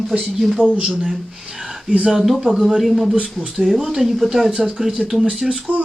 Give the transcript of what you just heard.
Посидим, поужинаем. И заодно поговорим об искусстве. И вот они пытаются открыть эту мастерскую.